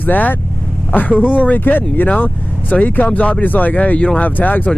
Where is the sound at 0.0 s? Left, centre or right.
Left.